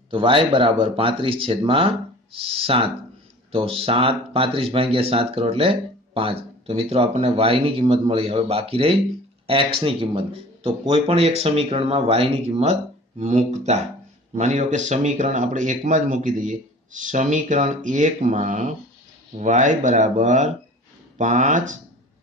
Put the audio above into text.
તો વાય બરાબર 35 છેદમાં 7. તો 7 35 ભાગ્યા 7 કરો એટલે 5. તો મિત્રો, આપણને વાયની કિંમત મળી. હવે બાકી રહી એક્સની કિંમત. તો કોઈ પણ એક સમીકરણમાં વાયની કિંમત મૂકતા, માની લો કે સમીકરણ આપણે એકમાં જ મૂકી દઈએ. સમીકરણ એકમાં વાય બરાબર 5.